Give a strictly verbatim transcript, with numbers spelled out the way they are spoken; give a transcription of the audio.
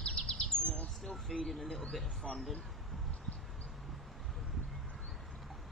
Uh, still feeding a little bit of fondant.